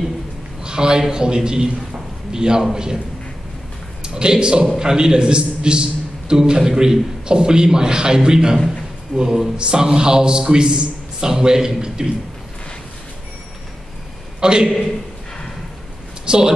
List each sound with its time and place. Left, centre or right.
0.7 s a man's voice: centre
4.0 s a man's voice: centre
14.4 s a man's voice: centre
16.3 s a woman's voice: centre